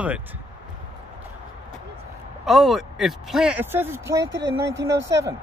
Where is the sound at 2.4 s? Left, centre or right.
Centre.